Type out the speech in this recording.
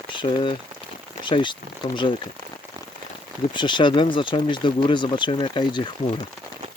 przejść tą rzekę. Gdy przeszedłem, zacząłem iść do góry, zobaczyłem, jaka idzie chmura.